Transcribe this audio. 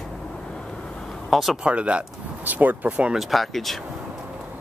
Also part of that Sport Performance package.